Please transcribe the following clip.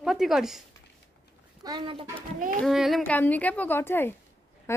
कति गरिस्? यसले पनि काम निकै पो गर्छ है।